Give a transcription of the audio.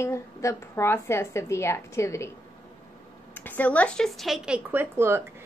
The process of the activity. So let's just take a quick look.